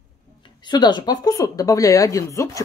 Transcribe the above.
Сюда же по вкусу добавляю один зубчик.